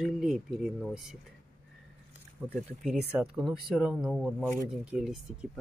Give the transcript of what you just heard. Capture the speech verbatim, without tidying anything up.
Тяжелее переносит вот эту пересадку, но все равно вот молоденькие листики.